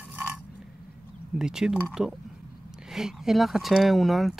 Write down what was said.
Deceduto. E là c'è un altro.